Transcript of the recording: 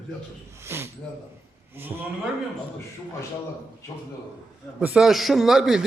Güzel adam. Uzunluğunu görmüyor musun? Ama şu maşallah çok güzel oldu. Mesela şunlar bildiğin.